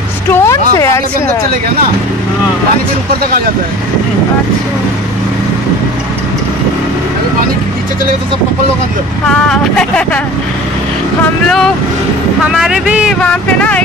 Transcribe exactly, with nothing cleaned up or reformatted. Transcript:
Stone से। अच्छा, अंदर चलेगा ना, पानी फिर ऊपर तक आ जाता है। अच्छा, अगर पानी नीचे चलेगा तो सब पकड़ लोग अंदर। हाँ हम लोग हमारे भी वहाँ पे ना।